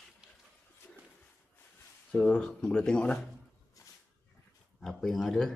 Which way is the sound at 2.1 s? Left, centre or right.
Centre.